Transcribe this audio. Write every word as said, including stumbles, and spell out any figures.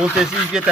Voltesi ketadi.